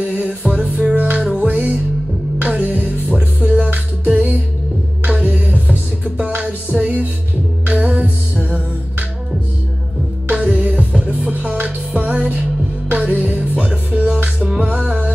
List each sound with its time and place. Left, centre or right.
0.0 s music: right
0.9 s music: right
1.2 s music: centre
1.5 s music: right
10.3 s music: right